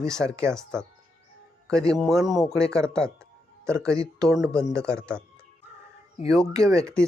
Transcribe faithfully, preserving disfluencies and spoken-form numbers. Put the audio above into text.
सारखे असतात. कधी मन मोकळे करतात तर कधी तोंड बंद करतात. योग्य व्यक्ती.